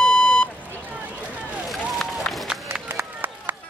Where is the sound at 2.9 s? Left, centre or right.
Right.